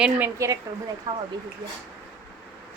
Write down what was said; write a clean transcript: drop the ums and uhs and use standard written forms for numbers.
Main main character બધા ખાવા બેસી ગયા.